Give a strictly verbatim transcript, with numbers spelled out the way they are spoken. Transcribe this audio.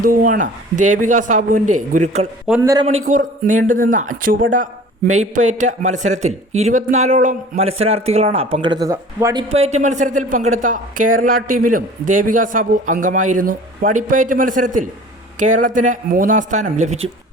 ാണ് ദേവിക സാബുവിന്റെ ഗുരുക്കൾ. ഒന്നര മണിക്കൂർ നീണ്ടുനിന്ന ചുവട് മെയ്പയറ്റ് മത്സരത്തിൽ ഇരുപത്തിനാലോളം മത്സരാർത്ഥികളാണ് പങ്കെടുത്തത്. വടിപ്പയറ്റ് മത്സരത്തിൽ പങ്കെടുത്ത കേരള ടീമിലും ദേവിക സാബു അംഗമായിരുന്നു. വടിപ്പയറ്റ് മത്സരത്തിൽ കേരളത്തിന് മൂന്നാം സ്ഥാനം ലഭിച്ചു.